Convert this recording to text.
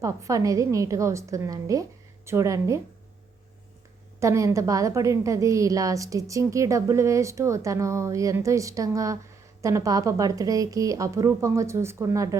Puff అనేది నీట్గా వస్తుందండి. చూడండి, తను ఎంత బాధపడి ఉంటుంది, ఇలా స్టిచ్చింగ్కి డబ్బులు వేస్ట్, తను ఎంతో ఇష్టంగా తన పాప బర్త్డేకి అపురూపంగా చూసుకున్న.